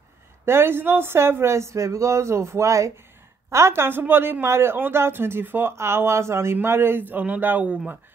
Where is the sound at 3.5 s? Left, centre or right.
Right.